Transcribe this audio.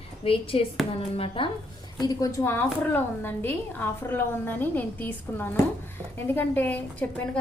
Wait చేస్తున్నాను అనమాట. ఇది కొంచెం ఆఫర్లో ఉందండి, ఆఫర్లో ఉందని నేను తీసుకున్నాను. ఎందుకంటే చెప్పాను.